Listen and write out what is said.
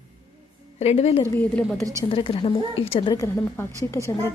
2025లో మొదటి చంద్రగ్రహణము. ఈ చంద్రగ్రహణం పాక్షిక చంద్ర.